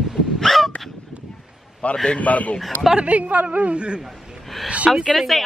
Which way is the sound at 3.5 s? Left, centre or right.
Right.